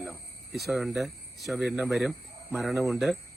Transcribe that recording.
ഈശോയുണ്ട്, ഈശോ വീണ്ടും വരും, മരണമുണ്ട്.